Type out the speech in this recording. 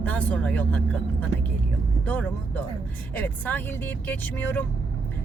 Daha sonra yol hakkı bana geliyor. Doğru mu? Doğru. Evet. Evet, sahil deyip geçmiyorum.